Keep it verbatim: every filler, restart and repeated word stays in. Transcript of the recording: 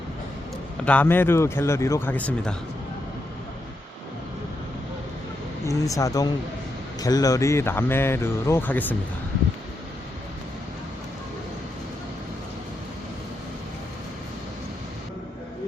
라메르 갤러리로 가겠습니다. 인사동 갤러리 라메르로 가겠습니다.